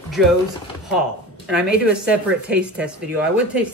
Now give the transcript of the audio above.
Joe's haul. And I may do a separate taste test video. I would taste